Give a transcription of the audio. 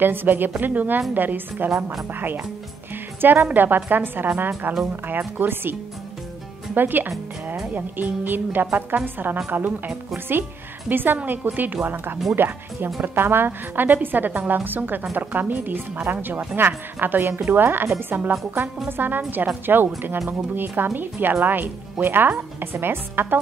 Dan sebagai perlindungan dari segala mara bahaya. Cara mendapatkan sarana kalung ayat kursi. Bagi Anda yang ingin mendapatkan sarana kalung ayat kursi, bisa mengikuti dua langkah mudah. Yang pertama, Anda bisa datang langsung ke kantor kami di Semarang, Jawa Tengah. Atau yang kedua, Anda bisa melakukan pemesanan jarak jauh dengan menghubungi kami via Line, WA, SMS, atau